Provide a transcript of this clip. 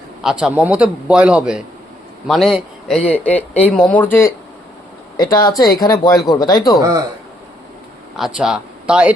আচ্ছা, মোমোতে বয়েল হবে, মানে এই যে এই মোমোর যে এটা আছে এখানে বয়েল করবে, তাই তো? হ্যাঁ। আচ্ছা, তা।